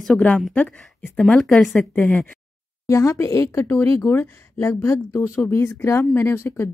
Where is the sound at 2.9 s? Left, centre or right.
Left.